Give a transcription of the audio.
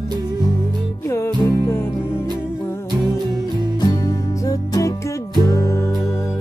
You're the permanent one. So take a good.